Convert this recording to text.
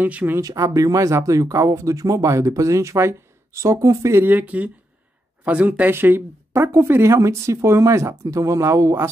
Aparentemente abriu mais rápido aí o Call of Duty Mobile. Depois a gente vai só conferir aqui, fazer um teste aí para conferir realmente se foi o mais rápido. Então vamos lá, o